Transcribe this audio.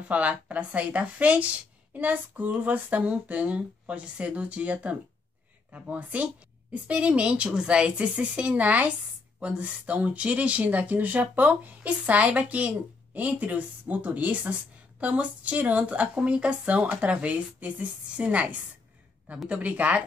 Falar para sair da frente e nas curvas da montanha, pode ser do dia também. Tá bom assim? Experimente usar esses sinais quando estão dirigindo aqui no Japão e saiba que entre os motoristas estamos tirando a comunicação através desses sinais. Tá? Muito obrigada.